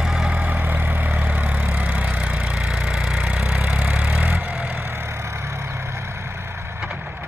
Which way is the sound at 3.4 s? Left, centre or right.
Right.